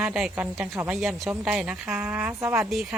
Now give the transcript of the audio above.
ได้ก่อนจังเข้ามาเยี่ยมชมได้นะคะ สวัสดีค่ะ